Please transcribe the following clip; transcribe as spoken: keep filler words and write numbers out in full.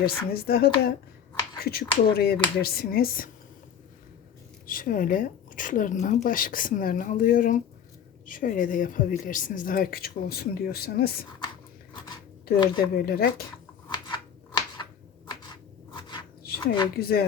Daha da küçük doğrayabilirsiniz. Şöyle uçlarını, baş kısımlarını alıyorum. Şöyle de yapabilirsiniz. Daha küçük olsun diyorsanız dörde bölerek şöyle güzel.